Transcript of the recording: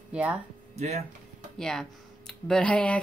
Yeah? Yeah. Yeah. But I